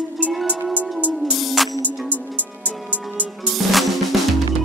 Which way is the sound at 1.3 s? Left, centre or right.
Centre.